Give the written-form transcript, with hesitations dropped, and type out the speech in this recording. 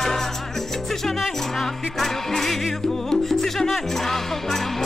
Se Janaína ficar eu vivo, se Janaína voltar eu morro.